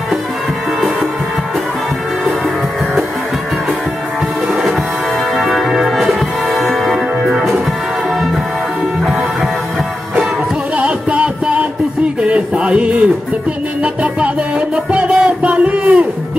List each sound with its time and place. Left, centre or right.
5.3 s music: centre
10.8 s music: right
14.9 s music: centre